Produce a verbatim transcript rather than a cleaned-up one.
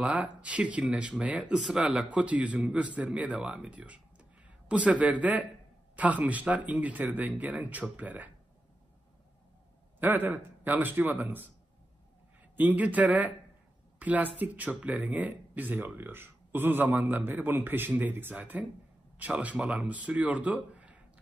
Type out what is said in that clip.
Çirkinleşmeye, ısrarla kötü yüzünü göstermeye devam ediyor. Bu sefer de takmışlar İngiltere'den gelen çöplere. Evet evet, yanlış duymadınız. İngiltere plastik çöplerini bize yolluyor. Uzun zamandan beri bunun peşindeydik zaten. Çalışmalarımız sürüyordu.